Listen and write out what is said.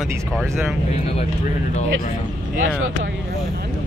These cars that I'm And they're like $300 right now. Yeah. Watch what car you're driving on.